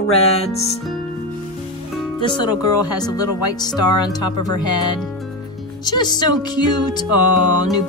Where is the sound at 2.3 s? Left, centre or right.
Centre.